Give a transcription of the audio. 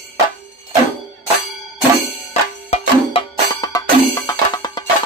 (no speech)